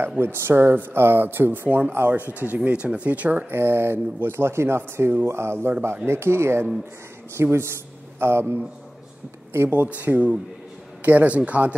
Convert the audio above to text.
Would serve to inform our strategic needs in the future, and was lucky enough to learn about Nicky, and he was able to get us in contact.